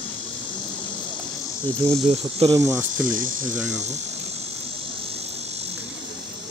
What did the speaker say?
ଏଇଠି ମୁଁ 2017ରେ ମୁଁ ଆସିଥିଲି ଏ ଜାଗାକୁ।